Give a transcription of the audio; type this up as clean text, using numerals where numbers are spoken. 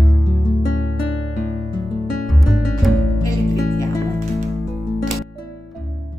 E li tritiamo.